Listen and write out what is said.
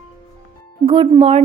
Good morning.